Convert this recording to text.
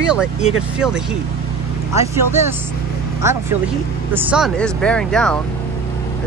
Feel it, you could feel the heat. I feel this, I don't feel the heat. The sun is bearing down.